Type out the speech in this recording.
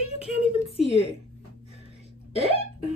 You can't even see it. Eh?